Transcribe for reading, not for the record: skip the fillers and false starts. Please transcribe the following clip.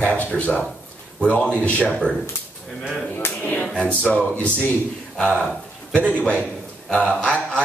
Pastors up. We all need a shepherd. Amen. And so, you see, but anyway, I